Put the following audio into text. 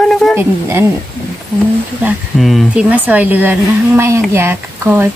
ເປັນອັນ ທີ່ມາຊ່ອຍເຫຼືອ ທັງໄມ້ທັງຢາ ກໍຂໍໃຫ້